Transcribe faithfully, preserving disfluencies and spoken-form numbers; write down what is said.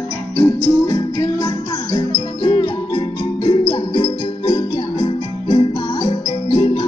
Tujuh, delapan, dua, dua, tiga, empat, lima.